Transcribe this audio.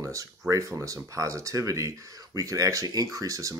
Gratefulness, and positivity, we can actually increase this